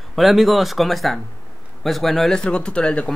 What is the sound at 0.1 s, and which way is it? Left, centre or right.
Speech, centre.